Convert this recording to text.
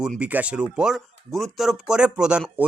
গুণ বিকাশের উপর গুরুত্বারোপ করে প্রধান।